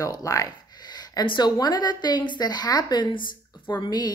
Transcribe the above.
Life. And so one of the things that happens for me